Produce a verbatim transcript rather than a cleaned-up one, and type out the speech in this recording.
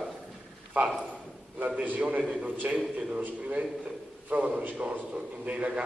Infatti, l'adesione dei docenti e dello scrivente trovano riscontro in dei ragazzi.